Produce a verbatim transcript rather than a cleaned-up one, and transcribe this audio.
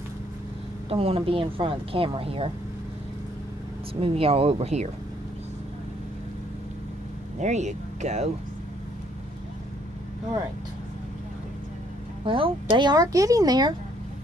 Don't want to be in front of the camera here. Let's move y'all over here. There you go. All right. Well, they are getting there.